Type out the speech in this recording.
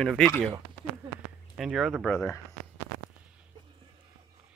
In a video. And your other brother.